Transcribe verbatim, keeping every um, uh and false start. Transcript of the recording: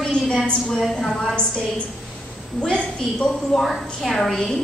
Events with in a lot of states with people who are carrying.